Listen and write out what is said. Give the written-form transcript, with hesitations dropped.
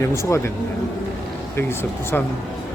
명소가 됐네요. 여기서 부산